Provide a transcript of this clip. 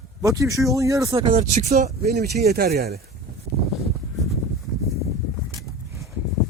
Bakayım şu yolun yarısına kadar çıksa benim için yeter yani.